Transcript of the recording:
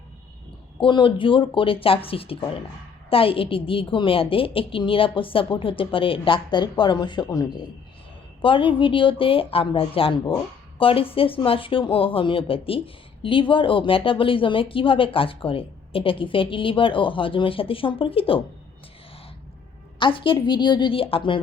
কোনো জোর করে চাপ সৃষ্টি করে না। তাই এটি দীর্ঘমেয়াদে একটি নিরাপদ সাপোর্ট হতে পারে ডাক্তারের পরামর্শ অনুযায়ী। পরের ভিডিওতে আমরা জানব কর্ডিসেপস মাশরুম ও হোমিওপ্যাথি লিভার ও মেটাবলিজমে কিভাবে কাজ করে, এটা কি ফ্যাটি লিভার ও হজমের সাথে সম্পর্কিত? আজকের ভিডিও যদি আপনার